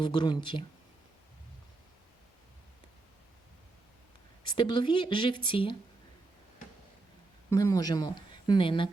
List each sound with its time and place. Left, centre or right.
0.0 s speech: centre
4.5 s speech: centre
7.5 s speech: centre